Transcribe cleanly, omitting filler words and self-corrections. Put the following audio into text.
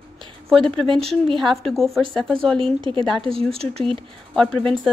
For the prevention, we have to go for cefazolin, ठीक है, that is used to treat or prevent the